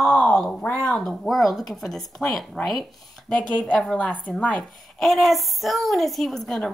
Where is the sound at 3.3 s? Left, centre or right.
Centre.